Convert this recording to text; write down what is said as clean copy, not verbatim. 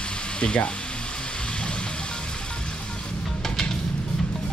Tiga.